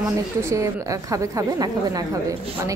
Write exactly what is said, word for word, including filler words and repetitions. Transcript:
মানে একটু সে খাবে খাবে, না খাবে না খাবে, মানে।